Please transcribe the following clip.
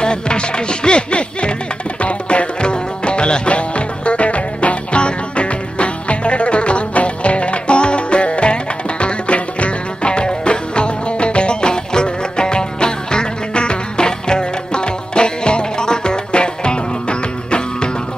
Aşk işli. Hele.